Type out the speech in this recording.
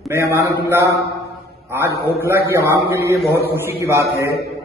मैं अमानतुल्लाह, आज ओखला की आवाम के लिए बहुत खुशी की बात है।